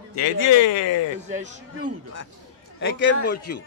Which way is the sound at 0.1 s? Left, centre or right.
Left.